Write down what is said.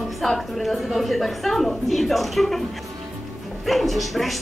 Psa, który nazywał się tak samo, Tito. Będziesz wreszcie.